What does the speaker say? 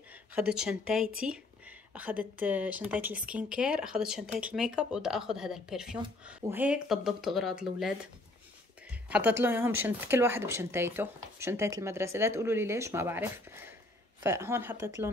أخذت شنتايتي، أخذت شنطة ال skin care، أخذت شنطة الميك اب، وبدي اخذ هذا ال perfume. وهيك ضبضبت اغراض الأولاد، حطيت لهم إياهم كل واحد بشنطيته، بشنطة المدرسة. لا تقولوا لي ليش، ما بعرف. فهون حطيت لهم.